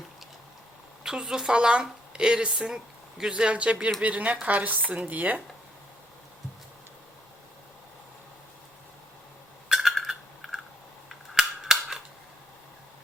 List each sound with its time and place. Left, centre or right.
1.0 s a woman's voice: centre; by 5.4 s right
9.6 s a sound: centre
11.1 s cap gun: centre